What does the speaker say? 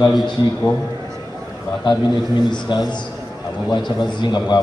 Lukiiko, ba cabinet ministers ab'Obwakyabazinga bwa